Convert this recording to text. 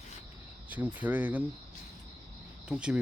지금 계획은 동치미.